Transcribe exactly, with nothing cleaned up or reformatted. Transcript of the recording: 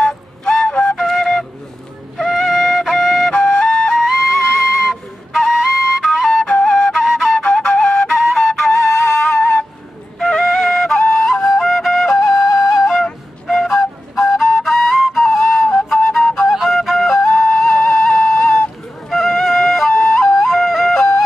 (no speech)